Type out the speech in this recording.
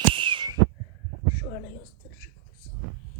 Şöyle gösterecek olursam.